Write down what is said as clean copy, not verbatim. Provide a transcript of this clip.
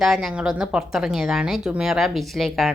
ഞങ്ങളൊന്ന് പുറത്തിറങ്ങിയതാണ്, ജുമേറ ബീച്ചിലേക്കാണ്.